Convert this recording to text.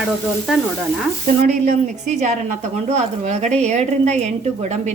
ಮಾಡೋದು ಅಂತ ನೋಡೋಣ. ಸೊ ನೋಡಿ, ಇಲ್ಲಿ ಒಂದು ಮಿಕ್ಸಿ ಜಾರನ್ನು ತಗೊಂಡು ಅದ್ರ ಒಳಗಡೆ 7ರಿಂದ 8 ಗೋಡಂಬಿ.